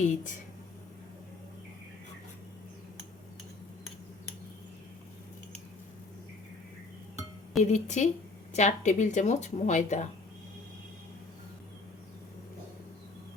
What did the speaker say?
দিয়ে দিচ্ছি 4 টেবিল চামচ ময়দা।